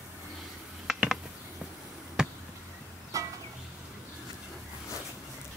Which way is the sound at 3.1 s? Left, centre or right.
Right.